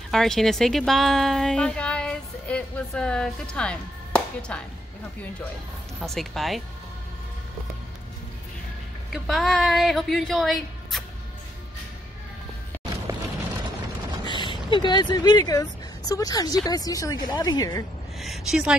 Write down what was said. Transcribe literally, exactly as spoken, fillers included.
All right, Shayna, say goodbye. Bye, guys. It was a good time. Good time. We hope you enjoyed. I'll say goodbye. Goodbye. Hope you enjoyed. You guys, Rita goes, so what time do you guys usually get out of here? She's like,